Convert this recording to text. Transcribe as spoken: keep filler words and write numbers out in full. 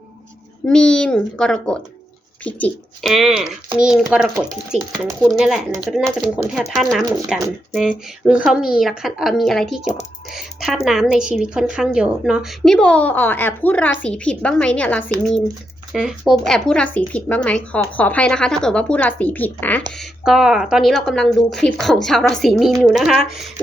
มีนกรกฎ พิจิกอ่ามีนกรกฎพิจิกเหมือนคุณนี่แหละนะจะน่าจะเป็นคนแพ้ธาตุน้ำเหมือนกันนะหรือเขามีลักษณะมีอะไรที่เกี่ยวกับธาตุน้ำในชีวิตค่อนข้างเยอะเนาะนี่โบอ๋อแอบพูดราศีผิดบ้างไหมเนี่ยราศีมีนนะโบแอบพูดราศีผิดบ้างไหมขอขออภัยนะคะ ถ้าเกิดว่าพูดราศีผิดนะ ก็ตอนนี้เรากำลังดูคลิปของชาวราศีมีนอยู่นะคะ